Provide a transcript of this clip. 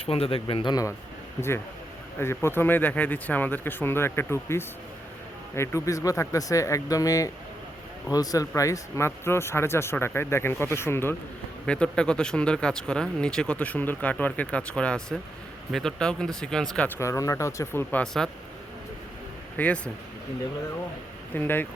পর্যন্ত দেখবেন। ধন্যবাদ। জি, এই যে প্রথমেই দেখাই দিচ্ছে আমাদেরকে সুন্দর একটা টু পিস। এই টু পিসগুলো থাকতেছে একদমই হোলসেল প্রাইস, মাত্র 450 টাকায়। দেখেন কত সুন্দর, ভেতরটা কত সুন্দর কাজ করা, নিচে কত সুন্দর কাটওয়ার্কের কাজ করা আছে, ভেতরটাও কিন্তু সিকোয়েন্স কাজ করা, রন্নাটা হচ্ছে ফুল 5 হাত, ঠিক আছে? তিনটাই।